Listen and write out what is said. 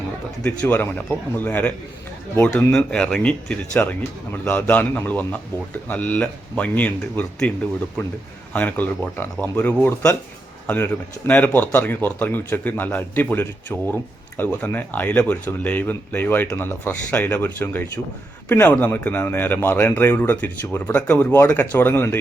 നമ്മൾ തിരിച്ചു പോരാൻ വേണ്ടി. അപ്പോൾ നമ്മൾ നേരെ ബോട്ടിൽ നിന്ന് ഇറങ്ങി തിരിച്ചിറങ്ങി നമ്മൾ അതാണ് നമ്മൾ വന്ന ബോട്ട്. നല്ല ഭംഗിയുണ്ട്, വൃത്തിയുണ്ട്, വെടുപ്പുണ്ട്, അങ്ങനെയൊക്കെയുള്ളൊരു ബോട്ടാണ്. അപ്പോൾ 50 രൂപ കൊടുത്താൽ അതിനൊരു മെച്ചം. നേരെ പുറത്തിറങ്ങി ഉച്ചയ്ക്ക് നല്ല അടിപൊളി ഒരു ചോറും അതുപോലെ തന്നെ അയില പൊരിച്ചതും ലൈവായിട്ട് നല്ല ഫ്രഷ് അയില പൊരിച്ചതും കഴിച്ചു. പിന്നെ അവിടെ നമുക്ക് നേരെ മറൈൻ ഡ്രൈവിലൂടെ തിരിച്ചു പോരും. ഇവിടെയൊക്കെ ഒരുപാട് കച്ചവടങ്ങളുണ്ട്.